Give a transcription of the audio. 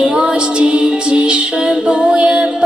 Miłości dziś szybuje.